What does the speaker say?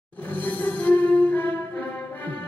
(no speech)